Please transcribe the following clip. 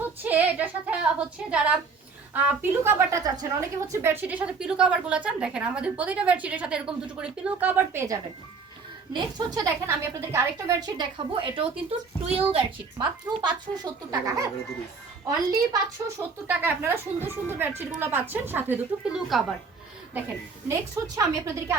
হচ্ছে এটার সাথে হচ্ছে যারা পিলু কাভারটা চাচ্ছেন, অনেকে হচ্ছে বেডশিটের সাথে পিলু কাভার গুলো চান, দেখেন আমাদের প্রতিটা বেডশিটের সাথে এরকম দুটো করে পিলু কাভার পেয়ে যাবেন। নেক্সট হচ্ছে দেখেন আমি আপনাদেরকে আরেকটা বেডশিট দেখাবো, এটাও কিন্তু টুইল বেডশিট, মাত্র 570 টাকা। হ্যাঁ, অনলি 570 টাকা আপনারা সুন্দর সুন্দর বেডশিট গুলো পাচ্ছেন, সাথে দুটো পিলু কাভার। দেখেন নেক্সট হচ্ছে আমি আপনাদেরকে